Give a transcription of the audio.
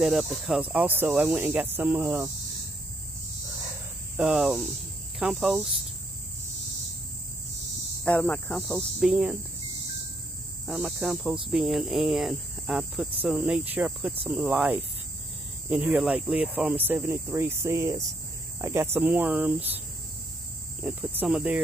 That up because also I went and got some compost out of my compost bin, and I made sure I put some life in here, like Lead Farmer 73 says. I got some worms and put some of their.